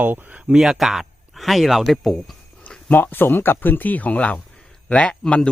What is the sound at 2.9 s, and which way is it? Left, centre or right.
A man's voice, left.